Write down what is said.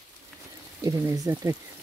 Ide nézzetek.